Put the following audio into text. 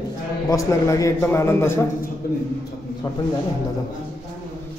बस्नको लागि एकदम आनन्द छ। छत पनि जाने, ल जाउँ।